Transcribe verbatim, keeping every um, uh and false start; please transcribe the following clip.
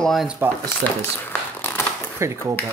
Lines, but the stuff is pretty cool, but.